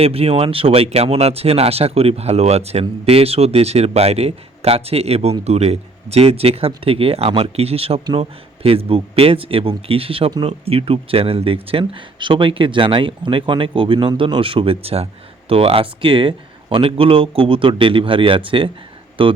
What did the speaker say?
Everyone, সবাই কেমন আছেন? আশা করি ভালো আছেন। দেশ ও দেশের বাইরে, কাছে এবং দূরে, যে যেখান থেকে আমার কৃষি স্বপ্ন ফেসবুক পেজ এবং কৃষি স্বপ্ন ইউটিউব চ্যানেল দেখছেন, সবাইকে জানাই অনেক অনেক অভিনন্দন ও শুভেচ্ছা। তো আজকে অনেকগুলো কবুতর ডেলিভারি আছে। তো।